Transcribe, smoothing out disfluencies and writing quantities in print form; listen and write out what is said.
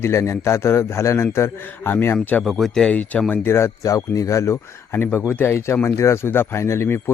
दिल्याने आणि त्या तर झाल्यानंतर आम्ही आमच्या भगवती आईच्या मंदिरात जाऊक निघालो आणि भगवती आईच्या मंदिरातसुद्धा फायनली मी.